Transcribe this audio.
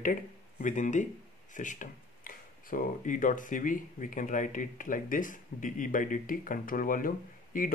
Within the system. So E dot CV, we can write it like this: dE by dt control volume, E.